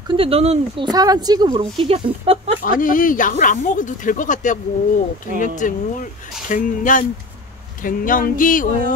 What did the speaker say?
근데 너는 꼭 사람 취급으로 웃기게 한다. 아니, 약을 안 먹어도 될 것 같다고. 갱년증 우울, 갱년기.